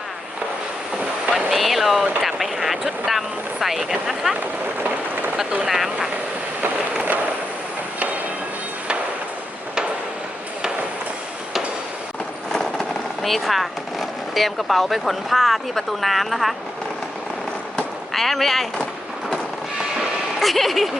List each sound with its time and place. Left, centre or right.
1.5 s a sound: centre
2.2 s speech: centre
4.4 s speech: right
5.6 s speech: centre
13.2 s speech: centre
18.1 s speech: centre
20.0 s vehicle: centre